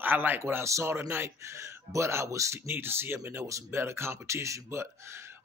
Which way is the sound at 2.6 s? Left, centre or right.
Right.